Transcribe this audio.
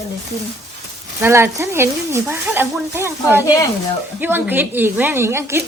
ได้กิน นั่นล่ะฉันเห็นอยู่นี่บ้านองุ่นแพงกว่า แพงแล้ว อยู่อังกฤษอีกแม่นี่อังกฤษ